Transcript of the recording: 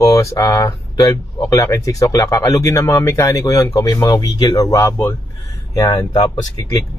Tapos, 12 o'clock and 6 o'clock. Kakalugin ng mga mekaniko yon kung may mga wiggle or wobble. Yan. Tapos, kiklik.